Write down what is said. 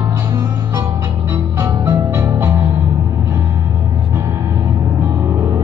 (no speech)